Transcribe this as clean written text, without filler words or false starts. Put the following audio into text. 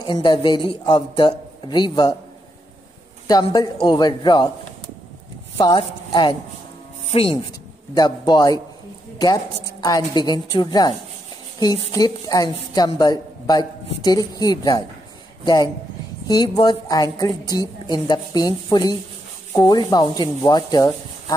In the valley of the river, tumbled over rock, fast and fringed. The boy gasped and began to run. He slipped and stumbled, but still he ran. Then he was ankle deep in the painfully cold mountain water.